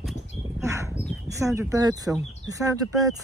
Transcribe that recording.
The sound of birdsong. The sound of birdsong.